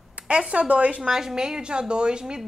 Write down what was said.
SO2 mais meio de O2 me